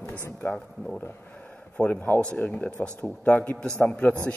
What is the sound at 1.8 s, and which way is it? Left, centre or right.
A man's voice, left.